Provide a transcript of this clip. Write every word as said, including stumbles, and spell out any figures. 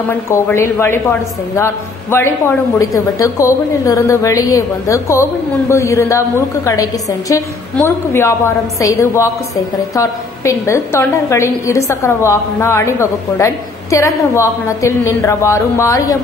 கோவிலில் வழிபாடு செய்தார். வழிபாடு முடித்துவிட்டு கோவிலிலிருந்து வெளியே வந்து கோவில் முன்பு இருந்த முறுக்கு கடைக்கு சென்று முறுக்கு வியாபாரம் செய்து வாக்கு சேகரித்தார். பின்பு தொண்டர்களின் இருசக்கர வாகன அணிவகுப்புடன் திறந்த வாகனத்தில் நின்றவாறு மாரியம்மன்.